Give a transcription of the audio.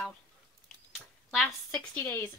Last 60 days.